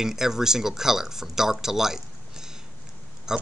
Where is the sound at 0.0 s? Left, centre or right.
Centre.